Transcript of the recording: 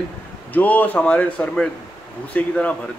जो हमारे सर में भूसे की तरह भर।